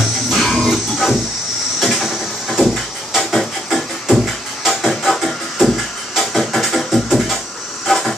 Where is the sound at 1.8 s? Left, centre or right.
Centre.